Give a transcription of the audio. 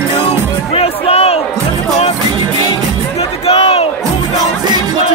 Real slow. Looking for a sneaky beat. Good to go. Who we gon' pick? What you